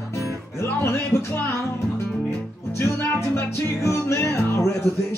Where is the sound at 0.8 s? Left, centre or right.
Left.